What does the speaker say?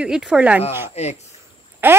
You eat for lunch? Eggs.